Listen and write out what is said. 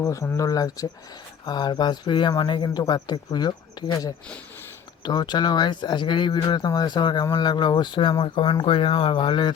সুন্দর লাগছে। আর বাঁশবেড়িয়া মানে কিন্তু কার্তিক পুজো, ঠিক আছে। তো চলো গাইস, আজকের এই ভিডিওটা তোমাদের সবার কেমন লাগলো অবশ্যই আমাকে কমেন্ট করে জানাও, আর ভালো লেগে।